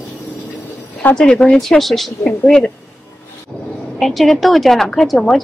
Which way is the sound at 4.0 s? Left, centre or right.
Centre.